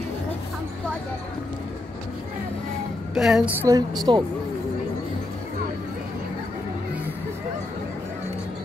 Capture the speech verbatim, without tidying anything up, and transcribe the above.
Ben, slow, stop.